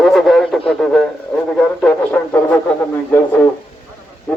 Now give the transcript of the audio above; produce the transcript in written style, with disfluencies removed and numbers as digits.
ಐದು ಗ್ಯಾರಂಟಿ ಕೊಟ್ಟಿದೆ. ಐದು ಗ್ಯಾರಂಟಿ ಅನುಷ್ಠಾನ ತರಬೇಕು ಅಂದ್ರೆ ನಂಗೆ ಗೆಲ್ಸಿ.